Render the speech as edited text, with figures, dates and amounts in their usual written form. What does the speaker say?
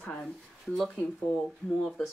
Time looking for more of this.